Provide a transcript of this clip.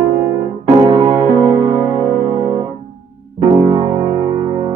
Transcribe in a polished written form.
(no speech)